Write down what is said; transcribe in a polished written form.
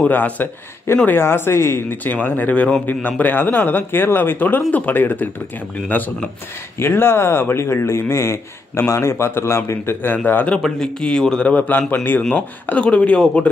ஒரு ஆசை. என்னுடைய ஆசை நிச்சயமாக நிறைவேறும் அப்படின்னு நம்புகிறேன். அதனால தான் கேரளாவை தொடர்ந்து படையெடுத்துக்கிட்டு இருக்கேன் அப்படின்னு தான் சொல்லணும். எல்லா வழிகள்லையுமே நம்ம அணையை பார்த்துடலாம் அப்படின்ட்டு அந்த அதிரப்பள்ளிக்கு ஒரு தடவை பிளான் பண்ணியிருந்தோம். அது கூட வீடியோவை போட்டு.